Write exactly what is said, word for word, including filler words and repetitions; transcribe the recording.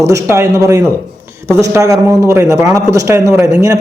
പ്രതിഷ്ഠ എന്ന് പറയുന്നത്, പ്രതിഷ്ഠാകർമ്മം എന്ന് പറയുന്നത്, പ്രാണപ്രതിഷ്ഠ എന്ന് പറയുന്നത്. ഇങ്ങനെ.